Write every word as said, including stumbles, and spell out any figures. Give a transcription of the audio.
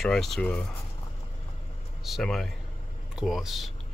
Dries to a semi-gloss.